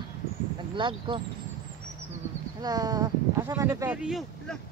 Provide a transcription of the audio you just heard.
Nag-vlog ko. Hello. Asa man dapit?